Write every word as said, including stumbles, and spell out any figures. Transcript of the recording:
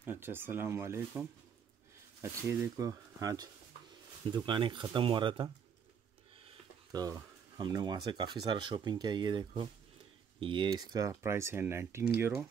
अच्छा, अस्सलाम वालेकुम। अच्छा, ये देखो, आज दुकानें ख़त्म हो रहा था तो हमने वहाँ से काफ़ी सारा शॉपिंग किया। ये देखो, ये इसका प्राइस है नाइनटीन यूरो।